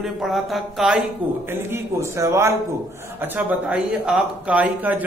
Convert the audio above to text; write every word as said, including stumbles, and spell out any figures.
ने पढ़ा था काई को, एल्गी को, शैवाल को। अच्छा बताइए आप, काई का।